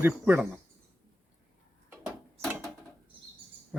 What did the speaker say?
പരിപ്പിടണം.